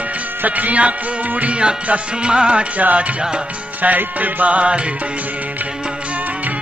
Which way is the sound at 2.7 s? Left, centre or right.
Right.